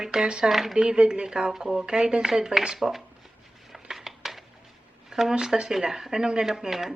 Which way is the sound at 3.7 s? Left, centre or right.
Centre.